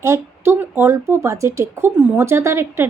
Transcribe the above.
একদম অল্প বাজেটে খুব মজাদার একটা।